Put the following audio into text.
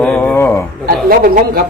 อันเราไปงมกับ